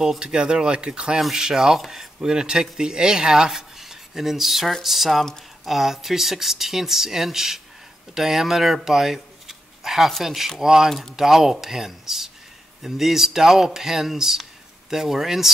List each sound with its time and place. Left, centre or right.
0.0 s speech: centre
10.9 s speech: centre